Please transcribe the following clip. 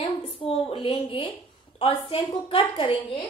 इसको लेंगे और स्टेम को कट करेंगे।